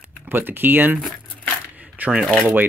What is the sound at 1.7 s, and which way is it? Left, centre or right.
Coin, right.